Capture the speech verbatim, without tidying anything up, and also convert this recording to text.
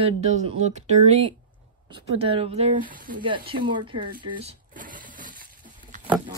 It doesn't look dirty. Let's put that over there. We got two more characters.